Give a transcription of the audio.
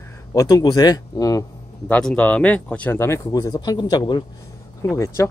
어떤 곳에 놔둔 다음에 거치한 다음에 그곳에서 판금 작업을 한 거겠죠.